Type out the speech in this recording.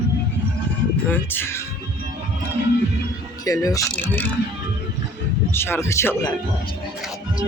Evet. Geliyor şimdi. Şarkı çalıyor arkadaşlar.